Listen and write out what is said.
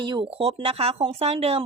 อยู่ครบนะคะ โครงสร้างเดิม